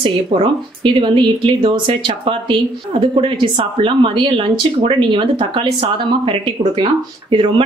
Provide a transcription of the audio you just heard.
செய்ய போகிறோம். இது வந்து இட்லி, தோசை, சப்பாத்தி அது கூட வச்சு சாப்பிடலாம். மதிய லஞ்சுக்கு கூட நீங்கள் வந்து தக்காளி சாதமாக பெரட்டி கொடுக்கலாம். இது ரொம்ப